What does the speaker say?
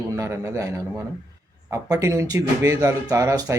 ఉన్నారన్నది ఆయన అనుమానం. అప్పటి నుంచి విభేదాలు తారాస్థాయి.